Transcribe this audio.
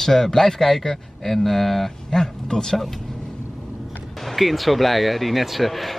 Blijf kijken en ja, tot zo. Kind zo blij hè, die net zijn